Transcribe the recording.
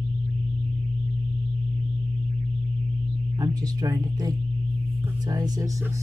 I'm just trying to think. What size is this?